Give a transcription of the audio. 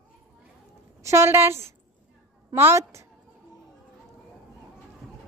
Shoulders, mouth.